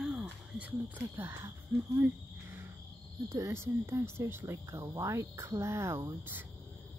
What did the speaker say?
Oh, this looks like a half moon, but at the same time there's like a white clouds.